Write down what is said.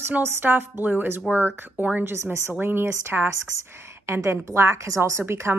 Personal stuff, blue is work, orange is miscellaneous tasks, and then black has also become